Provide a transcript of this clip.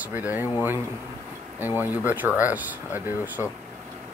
To anyone you bet your ass I do. So.